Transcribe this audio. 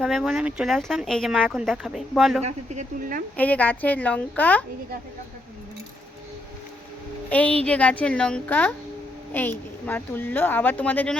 হবে বলে আমি চলে আসলাম। এই যে মা এখন দেখাবে, বলো। গাছের থেকে তুললাম। এই যে গাছের লঙ্কা, এই যে গাছের লঙ্কা তুললাম। এই যে গাছের লঙ্কা, এই যে মা তুললো। আবার তোমাদের জন্য।